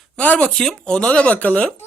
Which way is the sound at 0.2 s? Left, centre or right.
Left.